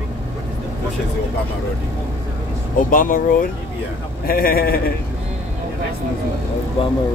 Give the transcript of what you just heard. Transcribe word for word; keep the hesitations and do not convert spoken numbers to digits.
This is Obama Road. Obama Road? Yeah. Obama.